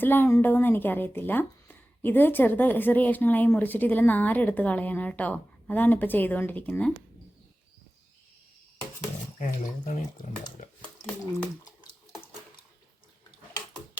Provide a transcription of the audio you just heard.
മനസ്സിലാവുണ്ടോയെന്ന് എനിക്കറിയത്തില്ല. ഇത് ചെറിയ കഷ്ണങ്ങളായി മുറിച്ചിട്ട് ഇതിൽ നാരെടുത്ത് കളയണം കേട്ടോ. അതാണ് ഇപ്പോൾ ചെയ്തുകൊണ്ടിരിക്കുന്നത്. ഇളയതാണെങ്കിൽ ഇത്ര ഉണ്ടാവില്ല.